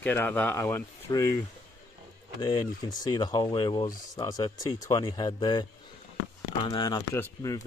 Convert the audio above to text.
Get out that, I went through there and you can see the hole where it was. That's a T20 head there. And then I've just moved